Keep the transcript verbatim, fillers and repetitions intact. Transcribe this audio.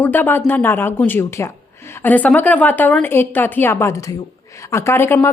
મુર્દાબાદના નારા ગુંજી ઉઠ્યા અને સમગ્ર વાતાવરણ એકતાથી આબાદ થયું. આ કાર્યક્રમમાં.